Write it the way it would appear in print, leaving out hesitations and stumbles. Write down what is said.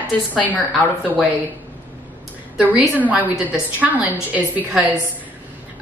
Disclaimer out of the way. The reason why we did this challenge is because